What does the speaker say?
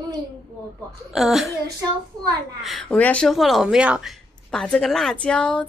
民伯伯，我们有收获啦！我们要收获了，我们要把这个辣椒。